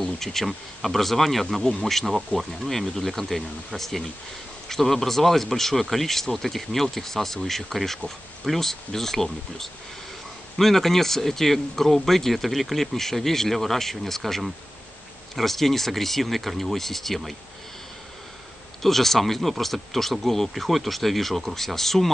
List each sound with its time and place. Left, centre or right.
0.0 s speech: centre
1.6 s speech: centre
1.9 s speech: centre
18.8 s speech: centre